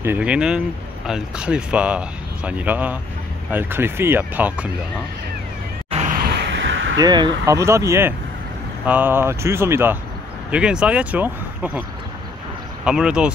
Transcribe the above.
예, 여기는 알칼리파가 아니라 알칼리피아 파크입니다. 예, 아부다비의 주유소입니다. 여기는 싸겠죠? 아무래도.